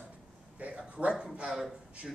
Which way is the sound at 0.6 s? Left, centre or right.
Right.